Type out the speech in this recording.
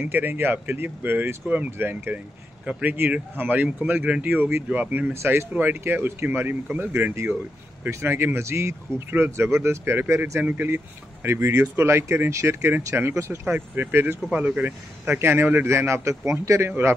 करेंगे आपके लिए, इसको हम डिज़ाइन करेंगे। कपड़े की हमारी मुकम्मल गारंटी होगी, जो आपने हमें साइज़ प्रोवाइड किया है उसकी हमारी मुकम्मल गारंटी होगी। तो इस तरह के मज़ीद खूबसूरत ज़बरदस्त प्यारे प्यारे डिज़ाइनों के लिए हमारी वीडियोस को लाइक करें, शेयर करें, चैनल को सब्सक्राइब करें, पेजेस को फॉलो करें, ताकि आने वाले डिज़ाइन आप तक पहुंचते रहें और आप।